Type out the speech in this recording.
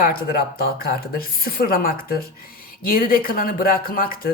Kartıdır, aptal kartıdır, sıfırlamaktır, geride kalanı bırakmaktır.